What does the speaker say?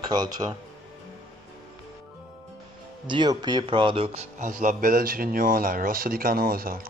Culture. DOP products as La Bella Cerignola, Rosso di Canosa,